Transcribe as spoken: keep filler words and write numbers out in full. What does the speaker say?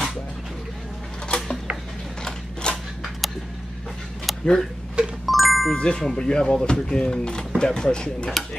You're, there's this one, but you have all the freaking that pressure in here.